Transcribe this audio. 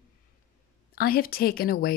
I have taken away